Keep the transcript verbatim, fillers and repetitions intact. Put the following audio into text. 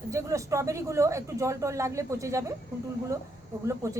যেগুলো স্ট্রবেরিগুলো একটু জল টল লাগলে পচে যাবে, ফুল টুলগুলো ওগুলো পচে।